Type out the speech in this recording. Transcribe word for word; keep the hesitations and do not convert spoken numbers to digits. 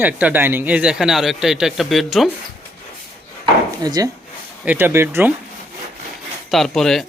একটা ডাইনিং। এই যে এখানে আরও একটা, এটা একটা বেডরুম, এই যে এটা বেডরুম। তারপরে।